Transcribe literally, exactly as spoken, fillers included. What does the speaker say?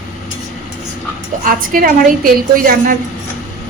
তো আজকের আমার এই তেলকই রান্নার।